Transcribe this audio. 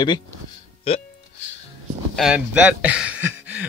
Maybe. And that.